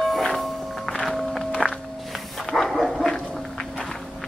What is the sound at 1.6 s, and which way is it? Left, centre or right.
Walk, centre.